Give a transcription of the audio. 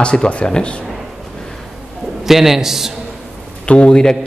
Situaciones. Tienes tu director.